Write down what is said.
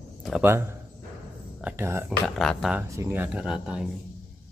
Apa? Ada enggak rata, sini ada rata ini.